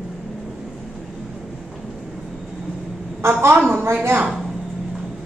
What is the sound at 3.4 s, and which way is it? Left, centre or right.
Speech, right.